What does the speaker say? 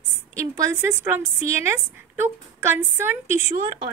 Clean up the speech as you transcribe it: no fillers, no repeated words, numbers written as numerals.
impulses from CNS to concerned tissue or